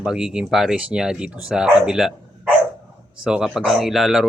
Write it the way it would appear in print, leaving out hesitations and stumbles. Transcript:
Magiging pares niya dito sa kabila. So kapag ang ilalaro